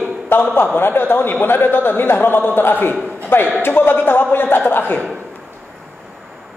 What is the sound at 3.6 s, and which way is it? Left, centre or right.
A man's voice, left.